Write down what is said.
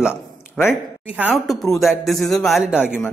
Right? We have to prove that this is a valid argument.